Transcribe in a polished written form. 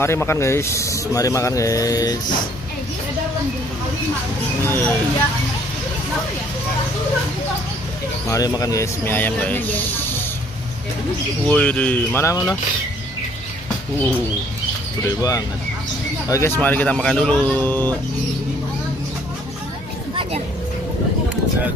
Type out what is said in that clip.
Mari makan guys, mari makan guys. Mari makan guys, mie ayam guys. Wih, di mana mana? Gede banget. Oke guys, mari kita makan dulu.